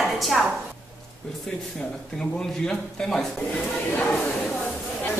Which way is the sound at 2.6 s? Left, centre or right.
Centre.